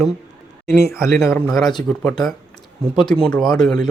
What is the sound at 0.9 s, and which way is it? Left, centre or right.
Speech, centre.